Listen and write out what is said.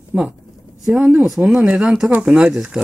まあ、市販でもそんな値段高くないですか。